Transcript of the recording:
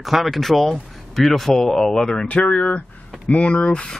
Climate control, beautiful leather interior, moonroof.